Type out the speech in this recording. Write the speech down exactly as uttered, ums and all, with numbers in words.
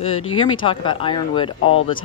You hear me talk about ironwood all the time.